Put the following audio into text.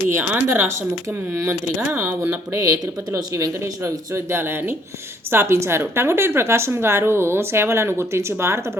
ఆంధ్ర రాష్ట్ర ముఖ్యమంత్రిగా ఉన్నప్పుడే తిరుపతిలో శ్రీ వెంకటేశ్వర విశ్వవిద్యాలయాన్ని స్థాపించారు. టంగుటూరి ప్రకాశం గారు సేవలను గుర్తించి భారత